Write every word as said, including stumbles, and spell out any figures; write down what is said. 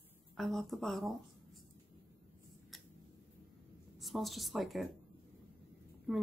I love the bottle. It smells just like it. I mean,